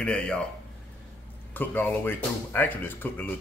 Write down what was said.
Look at that, y'all. Cooked all the way through. Actually, it's cooked a little